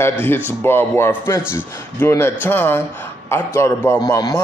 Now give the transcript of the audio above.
Had to hit some barbed wire fences. During that time, I thought about my mom.